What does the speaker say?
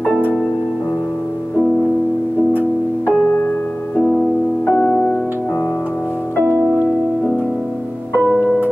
(no speech)